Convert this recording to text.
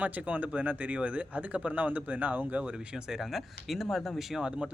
அம்மாச்சிக்கும் வந்து பார்த்தீங்கன்னா தெரிய வருது. அதுக்கப்புறம் தான் வந்து பார்த்தீங்கன்னா அவங்க ஒரு விஷயம் செய்கிறாங்க. இந்த மாதிரி தான் விஷயம். அது மட்டும்.